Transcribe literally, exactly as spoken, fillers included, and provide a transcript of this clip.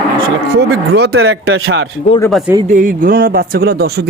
আসলে খুবই গ্রোথের একটা সার। গরুর বাচ্চা, এই এই ধরনের বাচ্চাগুলো দর্শক।